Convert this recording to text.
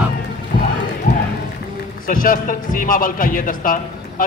सशस्त्र सीमा बल का ये दस्ता।